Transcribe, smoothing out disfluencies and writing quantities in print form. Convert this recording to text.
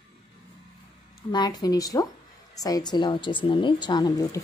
Mat ఫినిష్లో sides ఇలా వచ్చేసిందండి. చాలా బ్యూటిఫుల్.